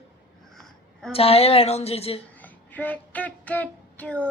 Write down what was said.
ചായ വേണോന്ന് ചോദിച്ചേ.